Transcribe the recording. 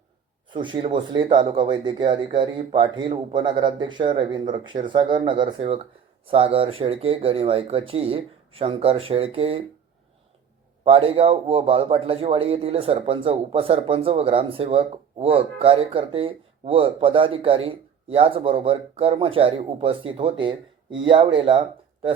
सुशील भोसले, तालुका वैद्यकीय अधिकारी पाटील, उपनगराध्यक्ष रवींद्र क्षीरसागर, नगरसेवक सागर शेळके, गणीबाई कची, शंकर शेळके, पाडेगाव व बाळूपाटलाची वाडी येथील सरपंच, उपसरपंच व ग्रामसेवक व कार्यकर्ते व पदाधिकारी याचबरोबर कर्मचारी उपस्थित होते. यावेळेला.